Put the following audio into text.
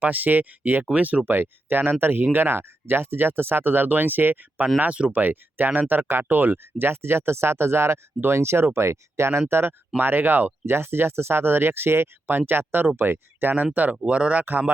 521 रुपये. त्यानंतर हिंगणा जास्तीत जास्त 7250 रुपये. त्यानंतर काटोल जास्तीत जास्त 7200 रुपये. त्यानंतर मारेगाव जास्तीत जास्त 7175 रुपये. त्यानंतर वरोरा खांबा.